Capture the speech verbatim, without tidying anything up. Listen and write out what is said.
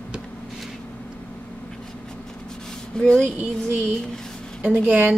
Really easy. And again,